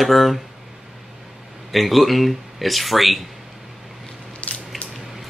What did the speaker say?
Fiber and gluten is free.